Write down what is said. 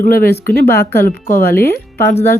వేసుకుని బాగా కలుపుకోవాలి. పంచదార.